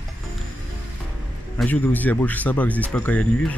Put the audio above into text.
А что, друзья, больше собак здесь пока я не вижу.